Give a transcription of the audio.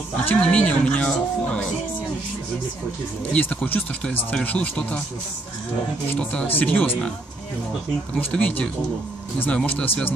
Но тем не менее у меня есть такое чувство, что я совершил что-то серьезное. Потому что, видите, не знаю, может, это связано.